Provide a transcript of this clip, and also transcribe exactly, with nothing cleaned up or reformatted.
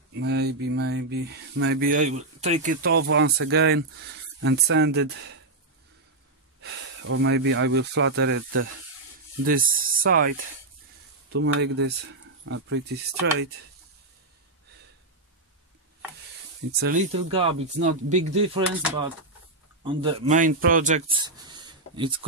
Maybe, maybe, maybe I will take it off once again and sand it, or maybe I will flatter it uh, this side to make this uh, pretty straight. It's a little gap, it's not big difference, but on the main projects it's